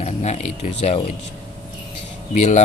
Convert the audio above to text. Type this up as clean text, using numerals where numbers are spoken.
itu zauj. Bila.